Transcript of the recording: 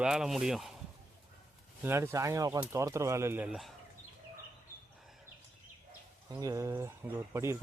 வேலை முடியும். இல்லாட்டி சாயங்காலம் உட்காந்து துரத்துற வேலை இல்லைல்ல. இங்கே ஒரு படி இருக்கு.